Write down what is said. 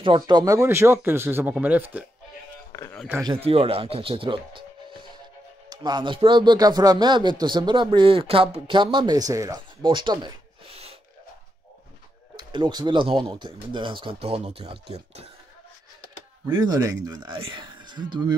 Snart om jag går i köket så ska vi se om han kommer efter. Han kanske inte gör det, han kanske är trött. Men annars börjar jag följa med, vet du, sen börjar jag bli kamma mig, säger han. Borsta mig. Eller också vill han ha någonting, men han ska inte ha någonting alltid. Blir det någon regn nu? Nej.